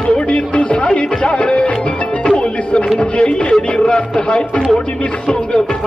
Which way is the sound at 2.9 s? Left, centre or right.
Left.